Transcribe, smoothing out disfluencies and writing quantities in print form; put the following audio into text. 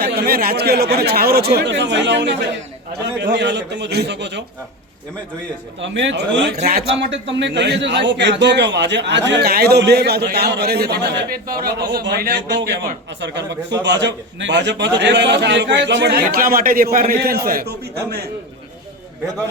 તમે રાજકીય લોકોને છાવરો છો. મહિલાઓની છે. આજે આ બેનની હાલત તમે જોઈ શકો છો. અમે જોઈએ છે. તમે જોયું છે એટલા માટે જ તમને કહીએ છીએ સાહેબ કે આવો ભેદભાવ કેમ આજે? કાયદો બે બાજુ કામ કરે છે તમારે. આવો ભેદભાવ કેમ આ સરકારમાં? શું ભાજપમાં તો જોડાયેલા છે આ લોકો એટલા માટે? એટલા માટે જ એફઆઈઆર નહીં થાય ને સાહેબ. ભેદભાવ.